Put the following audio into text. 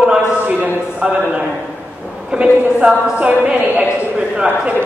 Organised students I've ever known, committing herself to so many extracurricular activities.